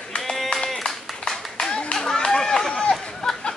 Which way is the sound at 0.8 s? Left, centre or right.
Left.